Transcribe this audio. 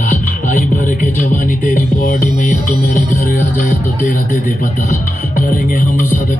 आई भर के जवानी तेरी बॉडी में, या तो मेरे घर आ जाए या तो तेरा दे दे पता। करेंगे हम ज्यादा।